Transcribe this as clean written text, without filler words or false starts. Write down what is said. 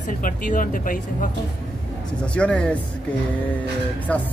El partido ante Países Bajos. Sensaciones que quizás.